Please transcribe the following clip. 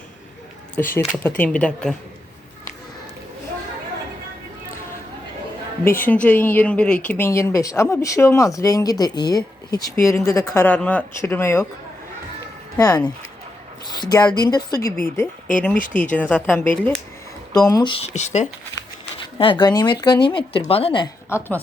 Işığı kapatayım bir dakika. 5. ayın 21'i 2025. Ama bir şey olmaz. Rengi de iyi. Hiçbir yerinde de kararma, çürüme yok. Yani geldiğinde su gibiydi. Erimiş diyeceğine zaten belli. Donmuş işte. Ha, ganimet ganimettir. Bana ne? Atma.